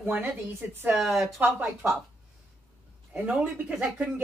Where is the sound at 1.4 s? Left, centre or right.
Right.